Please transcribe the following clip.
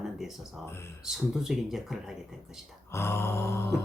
데 있어서 선도적인 역할을 하게 될 것이다. 아.